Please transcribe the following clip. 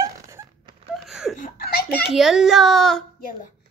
لك يلا. يلا.